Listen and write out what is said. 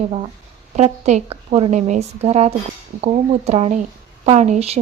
ठेवा. प्रत्येक पौर्णिमेस घरात गोमूत्राने पाणी.